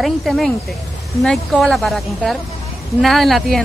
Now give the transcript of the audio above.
Aparentemente no hay cola para comprar nada en la tienda.